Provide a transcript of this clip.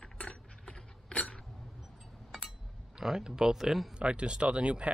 All right, they're both in. All right, to install the new pad.